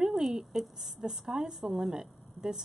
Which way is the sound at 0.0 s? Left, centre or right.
Centre.